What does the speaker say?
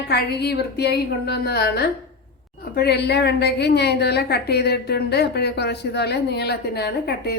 കഴുകി വൃത്തിയാക്കി കൊണ്ടുവന്നതാണ്. അപ്പോഴെല്ലാ വെണ്ടയ്ക്കയും ഞാൻ ഇതുപോലെ കട്ട് ചെയ്തിട്ടുണ്ട്. അപ്പോഴേ കുറച്ച് ഇതുപോലെ നീളത്തിനാണ് കട്ട്.